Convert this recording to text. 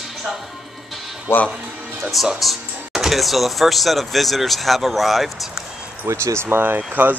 Wow, that sucks. Okay, so the first set of visitors have arrived, which is my cousin.